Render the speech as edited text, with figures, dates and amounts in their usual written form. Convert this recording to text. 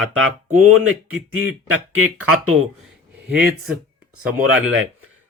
आता कोण किती टक्के खातो हेच समोर आलेलं आहे.